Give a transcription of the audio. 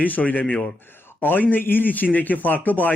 Söylemiyor. Aynı il içindeki farklı bayi.